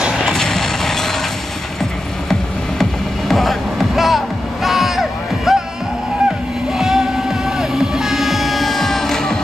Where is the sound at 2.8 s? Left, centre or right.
Centre.